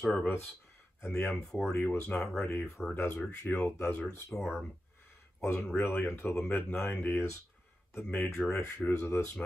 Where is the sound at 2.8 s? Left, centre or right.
Left.